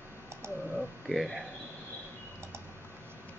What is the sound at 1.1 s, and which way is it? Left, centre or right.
Speech, centre.